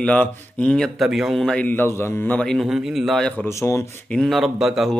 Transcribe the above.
الله إن يتبعون إلا الظن وإن هم إلا يخرصون۔ إن ربك هو۔